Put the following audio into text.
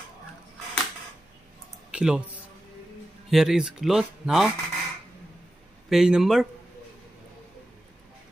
Close. Here is close. Now page number.